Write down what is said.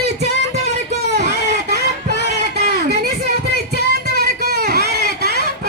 ఇచ్చేంత వరకు పోరాడతాం, పోరాడతాం. కనీస వేతనం ఇచ్చేంత వరకు పోరాడతాం.